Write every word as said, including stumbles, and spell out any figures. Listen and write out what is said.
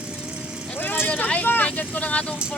Ito na yun. Ay, ticket ko na nga itong.